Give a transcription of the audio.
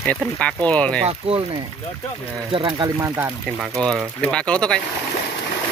Ini tempakul nih. Tempakul nih. Nah. Jerang Kalimantan. Tempakul. Tempakul tuh kayak.